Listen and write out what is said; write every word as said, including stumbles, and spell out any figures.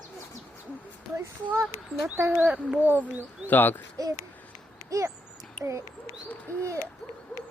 Прийшла на Теребовлю. Так. І, і, е, і.